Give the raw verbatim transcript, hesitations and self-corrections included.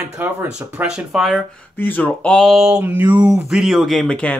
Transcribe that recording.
Cover and suppression fire. These are all new video game mechanics.